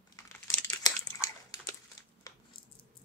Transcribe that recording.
(no speech)